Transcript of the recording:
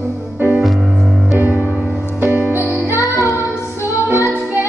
But now I'm so much better.